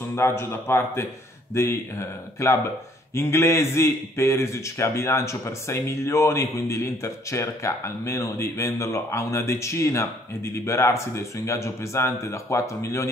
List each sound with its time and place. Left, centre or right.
0.1 s a man's voice: left